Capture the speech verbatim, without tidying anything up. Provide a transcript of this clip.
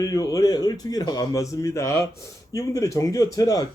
을의 을축이라고 안 맞습니다. 이분들의 종교 철학.